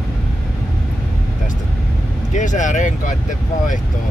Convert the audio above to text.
Tästä kesärenkaitten vaihtoa.